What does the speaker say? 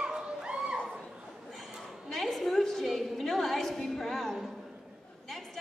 Nice moves, Jake. Vanilla Ice would be proud. Next.